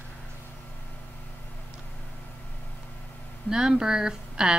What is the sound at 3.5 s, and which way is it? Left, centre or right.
A woman's voice, centre.